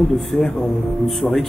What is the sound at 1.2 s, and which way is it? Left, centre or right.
Speech, centre.